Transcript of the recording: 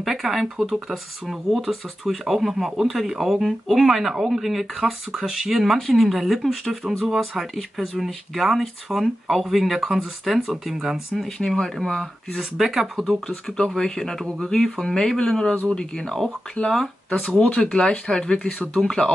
Becca ein Produkt, das ist so ein rotes, das tue ich auch nochmal unter die Augen, um meine Augenringe krass zu kaschieren. Manche nehmen da Lippenstift und sowas, halte ich persönlich gar nichts von, auch wegen der Konsistenz und dem Ganzen. Ich nehme halt immer dieses Becca-Produkt, es gibt auch welche in der Drogerie von Maybelline oder so, die gehen auch klar. Das Rote gleicht halt wirklich so dunkle